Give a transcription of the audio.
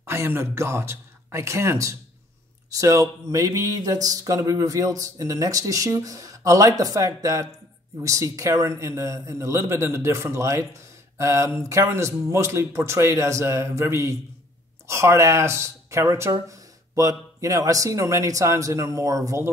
I am not God. I can't. So maybe that's going to be revealed in the next issue. I like the fact that we see Karen in a little bit in a different light. Karen is mostly portrayed as a very hard-ass character, but you know, I've seen her many times in a more vulnerable.